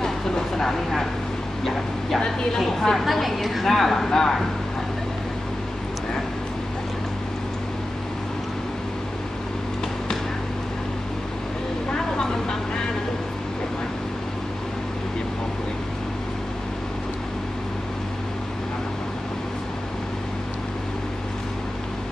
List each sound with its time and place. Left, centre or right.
0.6 s speech: centre
2.0 s a woman's voice: centre
11.9 s vehicle: centre